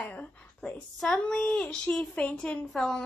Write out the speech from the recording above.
Fireplace. Suddenly, she fainted and fell on the